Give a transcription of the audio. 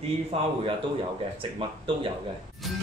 啲花卉啊都有嘅，植物都有嘅。